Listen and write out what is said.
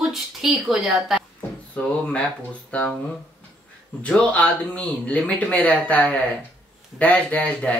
कुछ ठीक हो जाता है। सो मैं पूछता हूँ, जो आदमी लिमिट में रहता है dash dash dash.